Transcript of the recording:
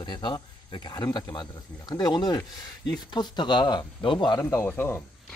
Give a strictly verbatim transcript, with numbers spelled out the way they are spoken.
해서 이렇게 아름답게 만들었습니다. 근데 오늘 이 스포스터가 너무 아름다워서.